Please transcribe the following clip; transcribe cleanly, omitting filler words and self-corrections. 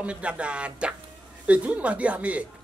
Me dadaada. Ɛti wonim adeɛ a meyɛ.